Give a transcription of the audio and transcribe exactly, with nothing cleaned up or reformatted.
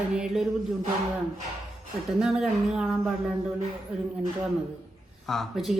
പതിനേഴിലൊരു ബുദ്ധിമുട്ട് വന്നതാണ്. പെട്ടെന്നാണ് കണ്ണ് കാണാൻ പാടില്ലാണ്ട് ഒരു ഇങ്ങനത്തെ വന്നത്. ആ. അപ്പോൾ.